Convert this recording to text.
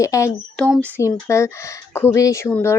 একদম সিম্পল, খুবই সুন্দর।